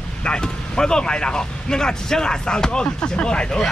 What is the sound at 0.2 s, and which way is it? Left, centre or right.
Speech, centre.